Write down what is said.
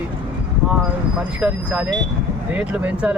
పరిష్కరించాలి, రేట్లు పెంచాలి.